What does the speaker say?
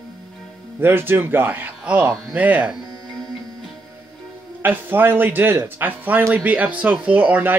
There's Doomguy. Oh, man. I finally did it. I finally beat episode 4 or